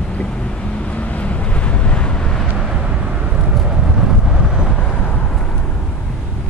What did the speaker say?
(no speech)